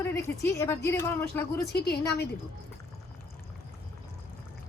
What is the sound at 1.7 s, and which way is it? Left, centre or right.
Speech, left.